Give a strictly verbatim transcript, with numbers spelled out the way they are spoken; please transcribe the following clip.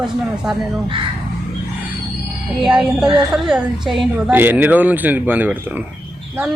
వచ్చినాను సార్ నేను. ఇక ఎంత చేస్తారు చేయండి. ఎన్ని రోజుల నుంచి నేను ఇబ్బంది పెడుతున్నాను? నన్ను.